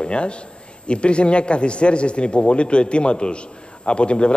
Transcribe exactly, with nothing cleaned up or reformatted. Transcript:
Χρονιάς. Υπήρξε μια καθυστέρηση στην υποβολή του αιτήματος από την πλευρά.